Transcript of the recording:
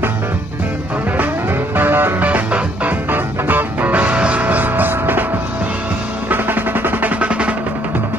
(no speech)